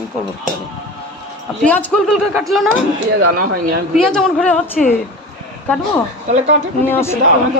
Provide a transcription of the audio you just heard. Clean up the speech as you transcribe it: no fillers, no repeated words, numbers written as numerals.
করবো। আর পেঁয়াজ গোল গোল করে কাটলো না? পেঁয়াজ আনা হয়নি। পেঁয়াজ আমার ঘরে আছে, কাটবো? তাহলে কাটো, নিয়ে আসি। দাও আমাকে।